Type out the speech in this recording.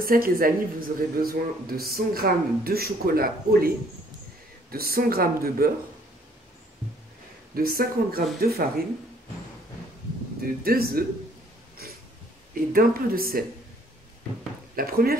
Recette, les amis, vous aurez besoin de 100 g de chocolat au lait, de 100 g de beurre, de 50 g de farine, de 2 œufs et d'un peu de sel. La première